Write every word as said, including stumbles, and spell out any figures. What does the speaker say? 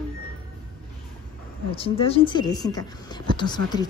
Очень даже интересненько. Потом, смотрите.